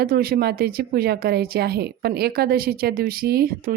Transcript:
तुळशी मातेची पूजा करायची आहे. पण एकादशीच्या दिवशी.